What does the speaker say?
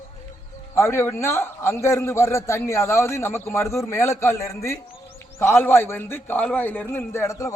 அப்படி அப்படின்னா அங்கேருந்து வர்ற தண்ணி, அதாவது நமக்கு மருதூர் மேலக்கால்ல இருந்து கால்வாய் வந்து கால்வாயிலிருந்து இந்த இடத்துல